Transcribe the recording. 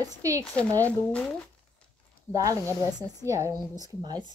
Fixa, né, da linha do Essencial. É um dos que mais.